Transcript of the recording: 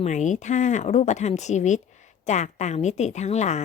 ไหมถ้ารูปธรรมชีวิตจากต่างมิติทั้งหลาย